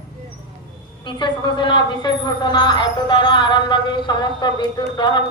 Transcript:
বিশেষ ঘোষণা, বিশেষ ঘোষণা, এত দ্বারা আরামবাগের সমস্ত বিদ্যুৎ গ্রাহক।